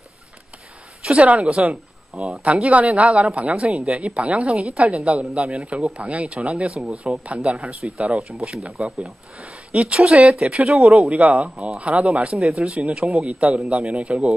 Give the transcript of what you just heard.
추세라는 것은 단기간에 나아가는 방향성인데 이 방향성이 이탈된다 그런다면 결국 방향이 전환된 것으로 판단을 할 수 있다라고 좀 보시면 될 것 같고요. 이 추세의 대표적으로 우리가 하나 더 말씀드릴 수 있는 종목이 있다 그런다면 결국